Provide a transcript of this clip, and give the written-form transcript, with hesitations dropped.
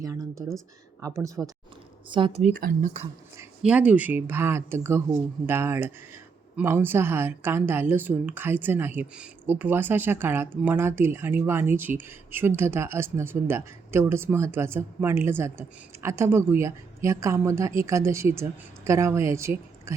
दिल्यानंतरच आपण स्वतः सात्विक अन्न खा. या दिवशी भात, गहू, डाळ, मांसाहार, कांदा, लसूण खायचं नाही. उपवासाच्या काळात मनातील आणि वाणीची शुद्धता असणंसुद्धा तेवढंच महत्त्वाचं मानलं जातं. आता बघूया ह्या कामदा एकादशीचं करावयाचे.